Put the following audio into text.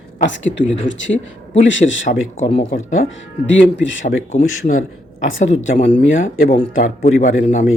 আজকে তুলে ধরছি পুলিশের সাবেক কর্মকর্তা, ডিএমপির সাবেক কমিশনার আসাদুজ্জামান মিয়া এবং তার পরিবারের নামে।